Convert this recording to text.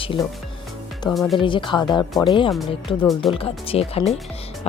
ছিল। তো আমাদের এই যে খাওয়া দাওয়ার পরে আমরা একটু দোল দোল খাচ্ছি এখানে।